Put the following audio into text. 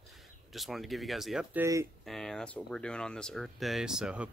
Just wanted to give you guys the update, and that's what we're doing on this Earth Day. So hope